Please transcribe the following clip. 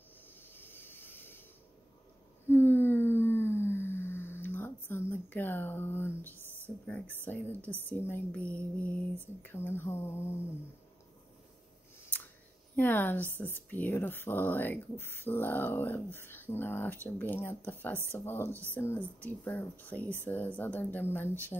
Lots on the go. I'm just super excited to see my babies and coming home. And yeah, just this beautiful like flow of, you know, after being at the festival, just in these deeper places, other dimensions.